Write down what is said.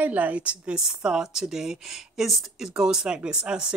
Highlight this thought today is it goes like this.